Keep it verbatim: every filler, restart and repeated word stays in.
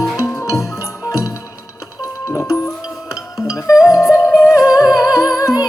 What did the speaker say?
ฉันได้